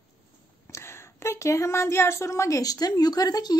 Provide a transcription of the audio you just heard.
Peki hemen diğer soruma geçtim. Yukarıdaki